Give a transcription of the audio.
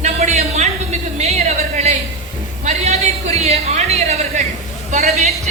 நம்முடைய மாண்புமிகு மேயர் அவர்களை மரியாதைக்குரிய ஆணையர் அவர்கள் வரவேற்று.